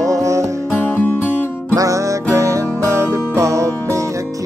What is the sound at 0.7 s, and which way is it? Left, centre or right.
Music, left.